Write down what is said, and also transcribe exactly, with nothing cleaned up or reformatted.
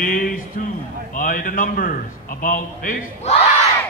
Phase two, by the numbers, about face. One.